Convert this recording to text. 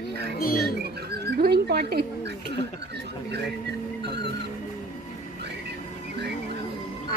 Doing potty.